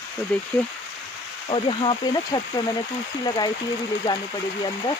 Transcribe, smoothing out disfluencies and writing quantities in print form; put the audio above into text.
तो देखिए, और यहाँ पे ना छत पे मैंने तुलसी लगाई थी, ये भी ले जानी पड़ेगी अंदर।